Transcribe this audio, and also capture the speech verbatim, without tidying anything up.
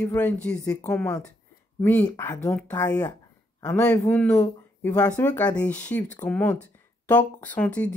Different gist dey come out. Me, I don tire. I no even know if I say make I dey shift comot, talk something.